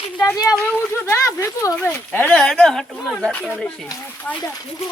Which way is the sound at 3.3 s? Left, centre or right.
Centre.